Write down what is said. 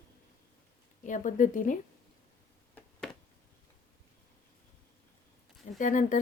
या पद्धतीने. त्यानंतर.